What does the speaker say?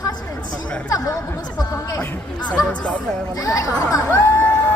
사실 진짜 먹어보고 싶었던 게 수박 주스.